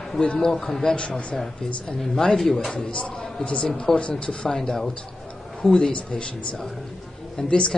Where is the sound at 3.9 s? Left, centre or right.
Centre.